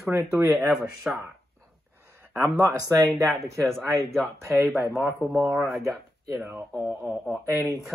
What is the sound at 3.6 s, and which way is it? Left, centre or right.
Speech, centre.